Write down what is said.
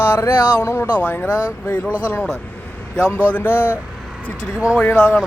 6:30 ആവണുള്ളൂ കേട്ടോ. ഭയങ്കര വെയിലുള്ള സ്ഥലമാണ് ഇവിടെ. ഈ അഹമ്മദാബാദിന്റെ സിറ്റിയിലേക്ക് പോണ വഴിയാണ് ആ കാണുന്നത്.